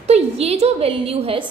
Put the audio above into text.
तो ये जो वैल्यू है।